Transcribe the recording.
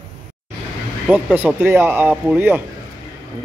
Pronto, pessoal, tirei a polia.